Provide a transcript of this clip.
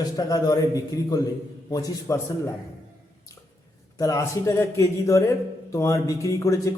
টাকা দরে বিক্রি করলে 25% লাভ হবে। তাহলে 80 টাকা কেজি দরে তোমার বিক্রি করেছে।